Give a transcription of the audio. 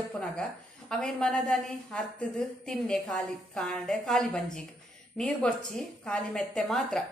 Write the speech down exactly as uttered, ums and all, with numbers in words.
ಪುನಗ ಅವೇನ್ ಮನದಾನಿ ಅರ್ತದು ತಿನ್ನೆ ಖಾಲಿ ಕಾಂಡೆ ಖಾಲಿ ಬಂಜಿಗ್ ನೀರ್ ಬೊರ್ಚಿ ಖಾಲಿ ಮೆತ್ತೆ ಮಾತ್ರ.